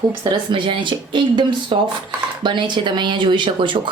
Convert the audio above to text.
ખૂબ સરસ મજાની છે, એકદમ સોફ્ટ બને છે. તમે અહીંયા જોઈ શકો છો.